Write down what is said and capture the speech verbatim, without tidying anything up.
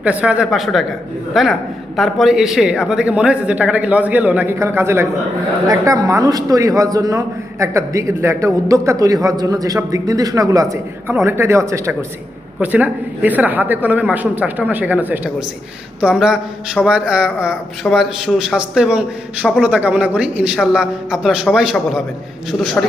প্রায় ছয় হাজার পাঁচশো টাকা, তাই না? তারপরে এসে আপনাদেরকে মনে হয়েছে যে টাকাটা কি লস গেল নাকি কোনো কাজে লাগলো? একটা মানুষ তৈরি হওয়ার জন্য, একটা দিক, একটা উদ্যোক্তা তৈরি হওয়ার জন্য যেসব দিক নির্দেশনাগুলো আছে আমরা অনেকটাই দেওয়ার চেষ্টা করছি, করছি না? এছাড়া হাতে কলমে মাশরুম চাষটা আমরা শেখানোর চেষ্টা করছি। তো আমরা সবার আহ, আহ, সবার সুস্বাস্থ্য এবং সফলতা কামনা করি। ইনশাল্লাহ আপনারা সবাই সফল হবেন। শুধু সঠিক।